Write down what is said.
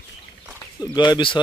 तो गाय भी।